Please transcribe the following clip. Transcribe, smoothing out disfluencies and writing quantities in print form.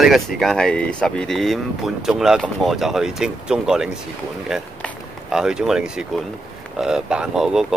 呢個時間係12點半鐘啦，咁我就去中國領事館嘅，啊去中國領事館辦我嗰個。